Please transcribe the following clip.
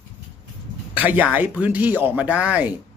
ขยายพื้นที่ออกมาได้